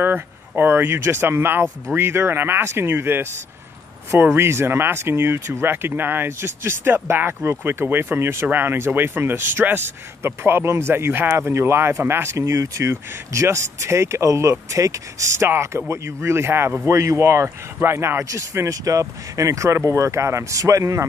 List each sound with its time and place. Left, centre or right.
0.0 s speech: right